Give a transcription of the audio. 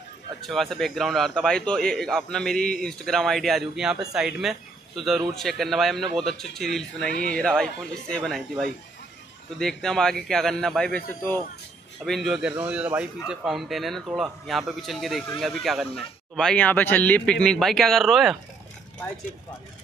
अच्छा खासा बैकग्राउंड आ रहा था भाई। तो अपना मेरी इंस्टाग्राम आईडी आ रही होगी यहाँ पे साइड में, तो ज़रूर चेक करना भाई। हमने बहुत अच्छी अच्छी रील्स बनाई है, ये रहा आईफोन, इससे बनाई थी भाई। तो देखते हैं हम आगे क्या करना है भाई। वैसे तो अभी इंजॉय कर रहा हूँ जरा भाई, पीछे फाउंटेन है ना थोड़ा, यहाँ पे भी चल के देखेंगे अभी क्या करना है। तो भाई यहाँ पे चल रही है पिकनिक। भाई क्या कर रहे हो? भाई?